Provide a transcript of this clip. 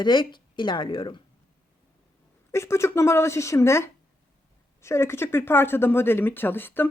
İlerliyorum. 3,5 numaralı şişimle şöyle küçük bir parçada modelimi çalıştım.